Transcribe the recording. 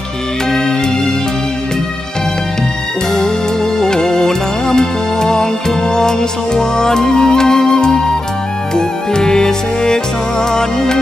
ถิ่น โอ้น้ำพองคลองสวรรค์ บุพเพเสกสรร